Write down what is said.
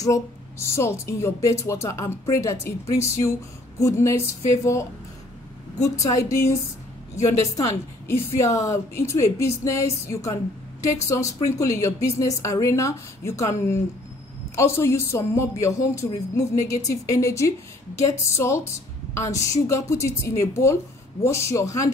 Drop salt in your bath water and pray that it brings you goodness, favor, good tidings. You understand? If you are into a business, you can take some sprinkle in your business arena. You can also use some mop your home to remove negative energy. Get salt and sugar, put it in a bowl, wash your hand.